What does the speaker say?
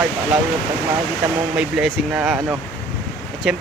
Lalo na pag makikita mong may blessing na ano. At syempre,